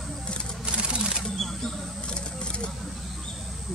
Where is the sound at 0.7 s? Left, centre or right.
Centre.